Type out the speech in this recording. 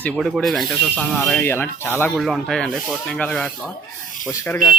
శివుడి గుడి, వెంకటేశ్వర స్వామి ఆలయం, ఇలాంటి చాలా గుళ్ళు ఉంటాయండి కోటిలింగాల ఘాట్లో. పుష్కర్ ఘాట్.